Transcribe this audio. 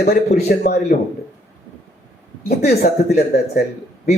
അതേമാതിരി പുരുഷന്മാരിലുമുണ്ട്. ഇത് സത്യത്തിൽ എന്താ വെച്ചാൽ